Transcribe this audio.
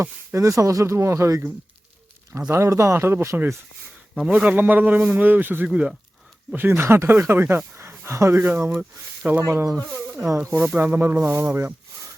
എന്ന് സന്തോഷമെടുത്ത് പോകുന്ന ആൾക്കാരായിരിക്കും. അതാണ് ഇവിടുത്തെ നാട്ടുകാരുടെ പ്രശ്നം കേസ്. നമ്മൾ കള്ളന്മാരെന്ന് പറയുമ്പോൾ നിങ്ങൾ വിശ്വസിക്കില്ല, പക്ഷേ ഈ നാട്ടുകാർക്ക് അറിയാം അവർ നമ്മൾ കള്ളന്മാരാണെന്ന്, കുറേ പ്രാന്തന്മാരുള്ള നാളാണെന്ന് അറിയാം.